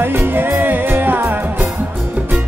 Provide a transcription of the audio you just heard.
Yeah.